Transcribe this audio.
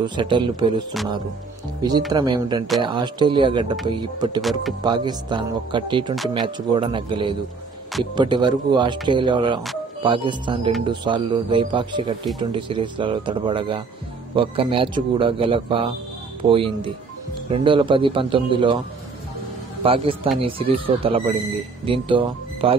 సెటైర్లు పేలుస్తున్నారు. విచిత్రం ఏమిటంటే ఆస్ట్రేలియా గడ్డపై ఇప్పటి వరకు పాకిస్థాన్ ఒక్క టీ20 మ్యాచ్ కూడా నెగ్గలేదు. ఇప్పటి వరకు ఆస్ట్రేలియాలో పాకిస్థాన్ 2 సార్లు ద్వైపాక్షిక టీ20 సిరీస్లలో తలపడగా ఒక్క మ్యాచ్ కూడా గెలవలేకపోయింది. 2010-19లో పాకిస్థాన్ ఈ సిరీస్లో తలపడింది. దీంతో.